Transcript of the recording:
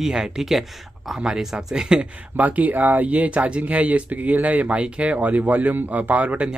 है, ठीक है, हमारे हिसाब से। बाकी ये चार्जिंग है, ये स्पीकर है, ये माइक है और ये volume power button.